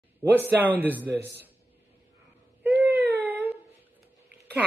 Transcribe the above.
What sound is this?